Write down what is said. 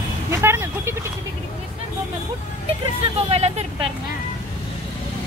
இங்க பாருங்க, குட்டி குட்டி குட்டி குட்டி கிருஷ்ணர் பொம்மை, குட்டி கிருஷ்ணர் பொம்மையில இருந்து இருக்கு பாருங்க.